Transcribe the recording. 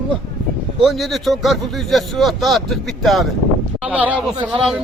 17 ton karpuzu ücretsiz olarak dağıttık, bitti abi. Allah razı olsun.